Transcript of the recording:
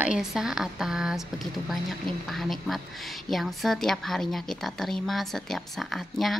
Esa atas begitu banyak limpahan nikmat yang setiap harinya kita terima, setiap saatnya.